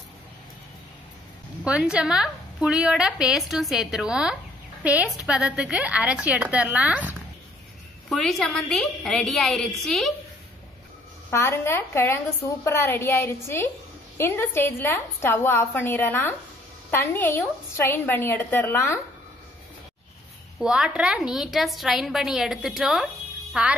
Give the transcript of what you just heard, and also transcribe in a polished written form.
கொஞ்சமா புளியோட பேஸ்டும் சேர்த்துருவோம். பேஸ்ட் பதத்துக்கு அரைச்சி எடுத்துடலாம். புளி சம்மந்தி ரெடி ஆயிருச்சு. பாருங்க, கிழங்கு சூப்பரா ரெடி ஆயிருச்சு. இந்த ஸ்டேஜ்ல ஸ்டவ் ஆஃப் பண்ணிடலாம். தண்ணியையும் ஸ்ட்ரைன் பண்ணி எடுத்துடலாம். வாட்டரை நீட்டா ஸ்ட்ரைன் பண்ணி எடுத்துட்டோம்.